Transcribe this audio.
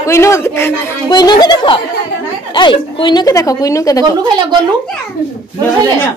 କୁଇନୁ, କୁଇନୁ କେ ଦେଖ। ଏଇ, କୁଇନୁ କେ ଦେଖ, କୁଇନୁ କେ ଦେଖ। ଗୋଲୁ ଖାଇଲା, ଗୋଲୁ।